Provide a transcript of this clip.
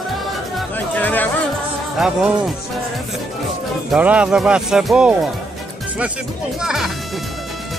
Tá bom. Dourada vai ser boa. Vai ser boa.